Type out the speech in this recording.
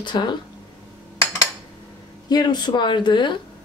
Yarım su bardağı.